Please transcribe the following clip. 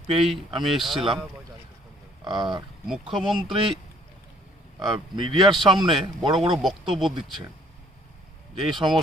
পেয়েই আমি এসেছিলাম। আর মুখ্যমন্ত্রী মিডিয়ার সামনে বড় বড় বক্তব্য দিচ্ছেন যে এই সমস্ত।